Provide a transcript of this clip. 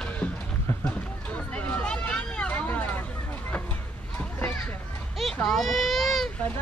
Treće. Savo.